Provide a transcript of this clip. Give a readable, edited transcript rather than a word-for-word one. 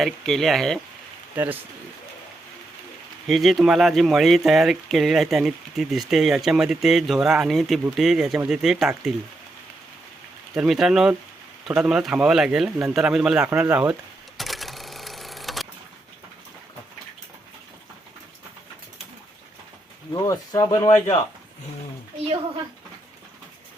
केले आहे. तर ही जी तुम्हाला जी मळी तयार केलेली आहे त्यांनी ती दिसते, याच्यामध्ये ते झोरा आणि ती बुटी याच्यामध्ये ते टाकतील. तर मित्रांनो, थोडा तुम्हाला थांबावं लागेल, नंतर आम्ही तुम्हाला दाखवणारच आहोत. यो असा बनवायचा. यो.